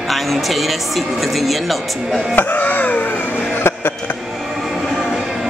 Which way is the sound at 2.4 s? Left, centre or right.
Left.